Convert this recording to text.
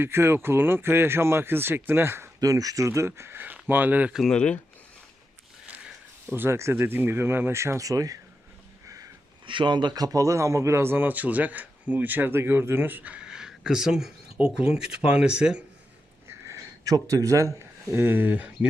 Köy okulunu köy yaşam merkezi şekline dönüştürdü. Mahalle yakınları. Özellikle dediğim gibi Mehmet Şensoy. Şu anda kapalı ama birazdan açılacak. Bu içeride gördüğünüz kısım okulun kütüphanesi. Çok da güzel bir